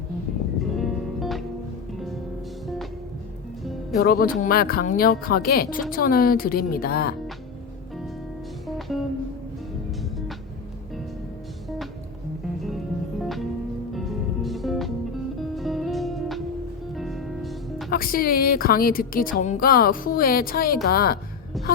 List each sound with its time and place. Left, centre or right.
0.6 s music: centre
3.9 s a woman's voice: left
12.6 s music: centre
17.9 s a woman's voice: left